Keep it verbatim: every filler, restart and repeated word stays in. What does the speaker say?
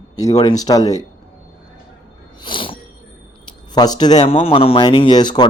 ఇది కూడా ఇన్స్టాల్ చేయి. ఫస్ట్దేమో మనం మైనింగ్ చేసుకోవడం.